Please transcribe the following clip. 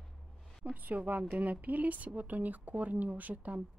Ну все, ванды напились. Вот у них корни уже там.